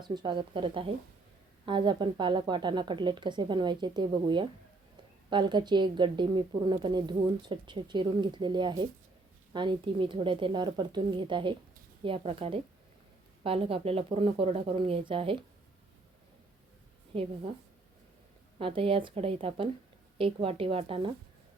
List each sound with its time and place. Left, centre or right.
0.0 s a woman's voice: centre
17.1 s speech: right
18.6 s speech: right